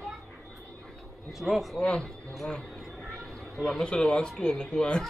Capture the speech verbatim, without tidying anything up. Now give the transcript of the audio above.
It's rough. Oh, oh. I want to one stone, look.